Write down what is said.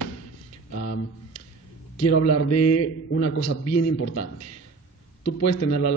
Quiero hablar de una cosa bien importante. Tú puedes tener la